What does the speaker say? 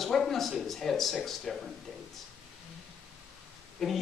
Witnesses had 6 different dates. And